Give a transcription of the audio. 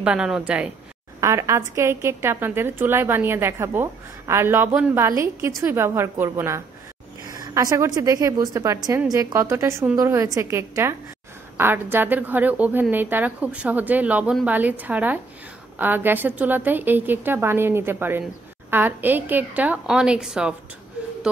বানানো যায়। আর আজকে এই কেকটা আপনাদের চুলায় বানিয়ে দেখাবো, আর লবণ বালি কিছুই ব্যবহার করব না। আশা করছি দেখেই বুঝতে পারছেন যে কতটা সুন্দর হয়েছে কেকটা। আর যাদের ঘরে ওভেন নেই তারা খুব সহজে লবণ বালি ছাড়াই গ্যাসের চুলাতেই এই কেকটা বানিয়ে নিতে পারেন। আর এই কেকটা অনেক সফট। তো।